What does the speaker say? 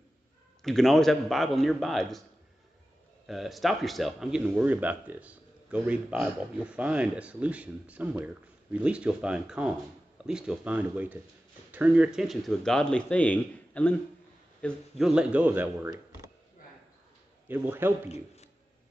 You can always have a Bible nearby. Just stop yourself. I'm getting worried about this. Go read the Bible. You'll find a solution somewhere. Or at least you'll find calm. At least you'll find a way to turn your attention to a godly thing, and then you'll let go of that worry. Right. It will help you.